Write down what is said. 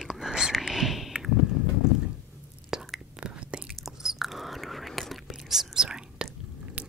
The same type of things on a regular basis, right?